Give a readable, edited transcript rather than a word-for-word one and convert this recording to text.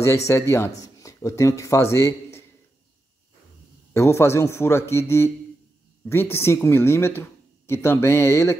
As sediantes. Eu tenho que fazer, eu vou fazer um furo aqui de 25 milímetros, que também é ele.